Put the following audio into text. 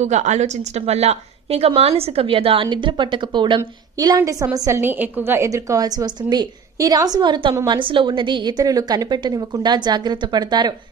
ఎక్కువగా ఆలోచించడం వల్ల ఇంకా మానసిక వ్యధ, నిద్ర పట్టకపోవడం ఇలాంటి సమస్యల్ని ఎక్కువగా ఎదుర్కోవాల్సి వస్తుంది. ఈ రాశివారు తమ మనసులో ఉన్నది ఇతరులు కనిపెట్టనివ్వకుండా జాగ్రత్త పడతారు.